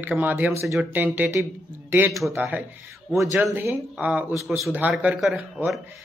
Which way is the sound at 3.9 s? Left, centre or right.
Right.